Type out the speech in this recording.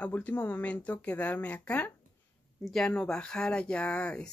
A último momento quedarme acá, ya no bajar allá.